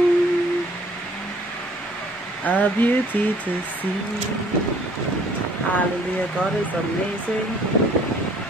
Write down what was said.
A beauty to see. Hallelujah. God is amazing.